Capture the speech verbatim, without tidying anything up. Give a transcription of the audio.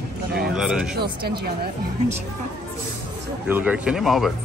De laranja. A little stingy on that orange. E o lugar que é animal, velho.